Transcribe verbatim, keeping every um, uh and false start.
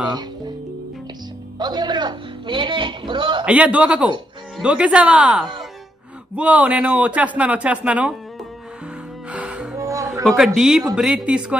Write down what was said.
Okay bro, నేనే bro. అయ్యా దూకకు, దూకేసావా? ఓ నేను వచ్చేస్తున్నాను వచ్చేస్తున్నాను. ఒక డీప్ బ్రీత్ తీసుకొని.